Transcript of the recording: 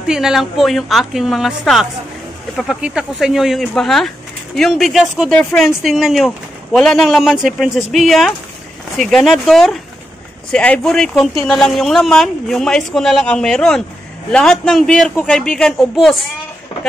Na lang po yung aking mga stocks. Ipapakita ko sa inyo yung iba ha. Yung bigas ko, dear friends, tingnan nyo. Wala nang laman si Princess Bia, si Ganador, si Ivory, konti na lang yung laman. Yung mais ko na lang ang meron. Lahat ng beer ko, kaibigan, ubos.